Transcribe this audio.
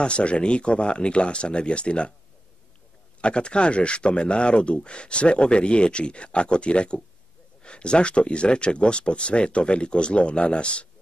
Glasa ženikova, ni glasa nevjestina. A kad kažeš tome narodu sve ove riječi, ako ti reku, zašto izreče Gospod sve to veliko zlo na nas?